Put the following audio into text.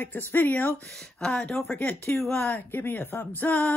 Like this video, don't forget to give me a thumbs up.